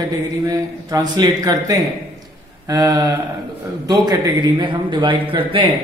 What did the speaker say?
Category में translate करते हैं, दो कैटेगरी में हम डिवाइड करते हैं।